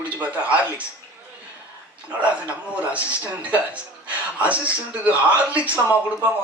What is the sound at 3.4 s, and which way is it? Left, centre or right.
A man's voice, centre.